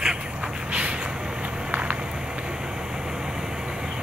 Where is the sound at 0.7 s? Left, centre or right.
Right.